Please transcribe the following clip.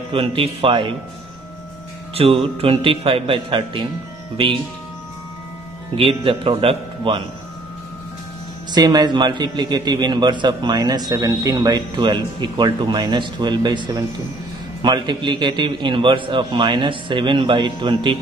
25 to 25 by 13, we get the product 1. Same as multiplicative inverse of minus 17 by 12 equal to minus 12 by 17. Multiplicative inverse of minus 7 by 25.